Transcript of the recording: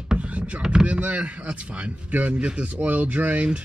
Dropped it in there, that's fine. Go ahead and get this oil drained.